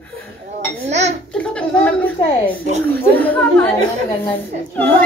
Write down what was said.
Ke tlhoka. Kancane kancane.